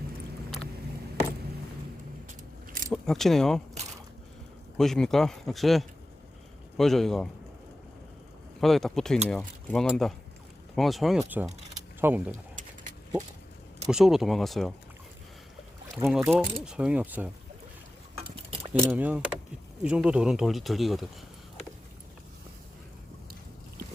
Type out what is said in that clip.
낙지네요. 보이십니까? 낙지? 보이죠, 이거? 바닥에 딱 붙어 있네요. 도망간다. 도망가서 소용이 없어요. 잡으면 돼요. 어? 물속으로 도망갔어요. 도망가도 소용이 없어요. 왜냐면 이 정도 돌은 들리거든.